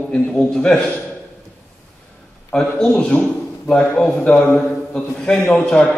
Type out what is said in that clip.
In Dronten West. Uit onderzoek blijkt overduidelijk dat er geen noodzaak